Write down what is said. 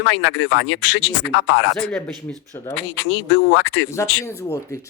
Nagrywanie, przycisk, aparat. Za ile byś mi sprzedał? Kliknij, by uaktywnić. Za 5 zł.